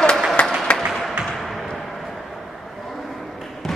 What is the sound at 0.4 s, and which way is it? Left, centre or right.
Applause, left.